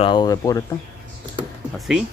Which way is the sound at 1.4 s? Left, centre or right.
Centre.